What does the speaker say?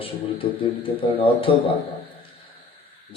করে তদবির নিতে পারেন, অথবা।